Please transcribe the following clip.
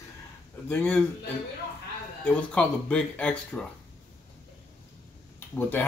The thing is, Like, we don't have that. It was called the Big Extra. What they